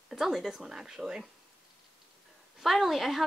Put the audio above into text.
It's only this one actually. Finally, I have